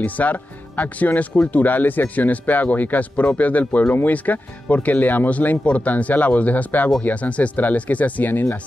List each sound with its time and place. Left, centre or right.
0.0 s speech: left